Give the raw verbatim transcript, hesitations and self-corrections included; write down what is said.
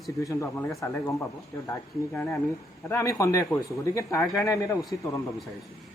চিটুৱেশ্যনটো আপোনালোকে চালে গম পাব। তেওঁৰ দাগখিনিৰ কাৰণে আমি এটা আমি সন্দেহ কৰিছোঁ। গতিকে তাৰ কাৰণে আমি এটা উচিত তদন্ত বিচাৰিছোঁ।